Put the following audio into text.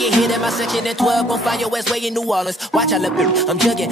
Get hit in my section at 12, gon' find your ass way in New Orleans. Watch I look, I'm jugging.